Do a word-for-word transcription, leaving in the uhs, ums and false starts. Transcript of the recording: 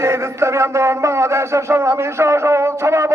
ইসলামী আন্দোলন বাংলাদেশের সংগ্রামী সহ সভাপতি।